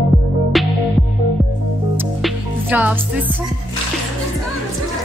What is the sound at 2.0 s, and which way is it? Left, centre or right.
Music, centre.